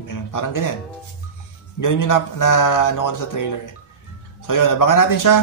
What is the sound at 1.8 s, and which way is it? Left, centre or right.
Speech, left.